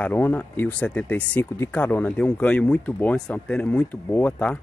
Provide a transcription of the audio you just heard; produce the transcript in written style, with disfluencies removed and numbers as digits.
Carona e o 75 de carona. Deu um ganho muito bom, essa antena é muito boa, tá?